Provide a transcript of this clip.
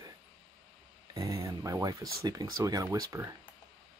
And my wife is sleeping, so we gotta whisper.